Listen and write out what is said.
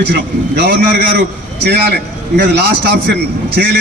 Governor గారు చేయాలి, ఇంకా లాస్ట్ ఆప్షన్ చేయలేదు.